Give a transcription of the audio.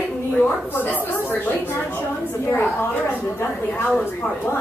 In New York for the first late night showings of Harry Potter and the Deathly Hallows Part 1.